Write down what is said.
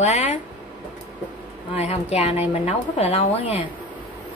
Quá. Rồi hồng trà này mình nấu rất là lâu á nha.